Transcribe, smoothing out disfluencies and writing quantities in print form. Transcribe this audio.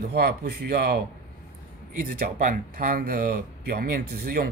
的话不需要一直搅拌，它的表面只是用。